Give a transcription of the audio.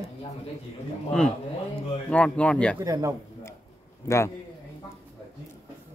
Ừ. Ngon ngon nhỉ. Cái đèn lồng. Vâng.